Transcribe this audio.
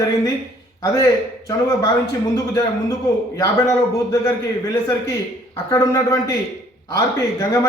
జరిగింది. అదే చనువుగా భావించి ముందుకు 54 బూత్ దగ్గరికి వెళ్ళేసరికి అక్కడ ఉన్నటువంటి ఆర్పి గంగమ్మ.